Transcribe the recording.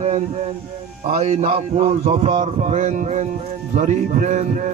I ناکو Zafar Rind, Zarif Rind.